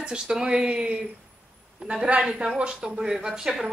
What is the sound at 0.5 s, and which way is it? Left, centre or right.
A woman's voice, right.